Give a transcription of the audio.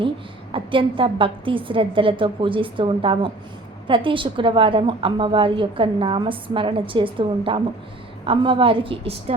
అత్యంత భక్తి శ్రద్ధలతో పూజిస్తూ ఉంటాము. ప్రతి శుక్రవారము అమ్మవారి యొక్క నామస్మరణ చేస్తూ ఉంటాము. అమ్మవారికి ఇష్టం.